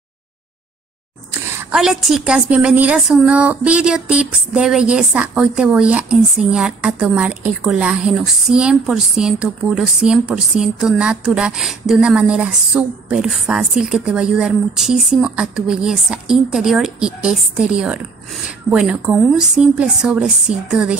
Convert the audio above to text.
Hola chicas, bienvenidas a un nuevo video tips de belleza. Hoy te voy a enseñar a tomar el colágeno 100% puro, 100% natural, de una manera súper fácil que te va a ayudar muchísimo a tu belleza interior y exterior. Bueno, con un simple sobrecito de